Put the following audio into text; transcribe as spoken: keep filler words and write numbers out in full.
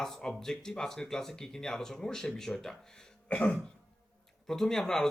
Objective, আজকের ক্লাসে কি কি নিয়ে আলোচনা করবো সেই বিষয়টা। প্রথমেই আমরা।